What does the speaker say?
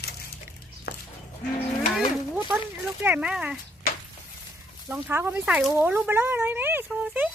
ไหนโอ้โหต้นลูกใหญ่มากอะ รองเท้าก็ไม่ใส่โอ้โหลูกเบลอเลยแม่โชว์สิ